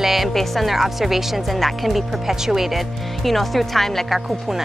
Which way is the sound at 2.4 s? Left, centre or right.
Centre.